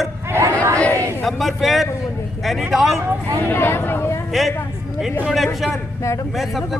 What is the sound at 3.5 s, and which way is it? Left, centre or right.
Speech, left.